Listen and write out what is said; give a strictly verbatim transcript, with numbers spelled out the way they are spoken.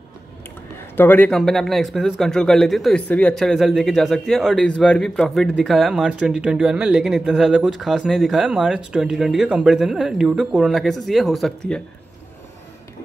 तो अगर ये कंपनी अपना एक्सपेंसेस कंट्रोल कर लेती है तो इससे भी अच्छा रिजल्ट देके जा सकती है। और इस बार भी प्रॉफिट दिखाया March twenty twenty one में, लेकिन इतना ज़्यादा कुछ खास नहीं दिखाया March twenty twenty के कंपेरिजन में, due to corona cases ये हो सकती है।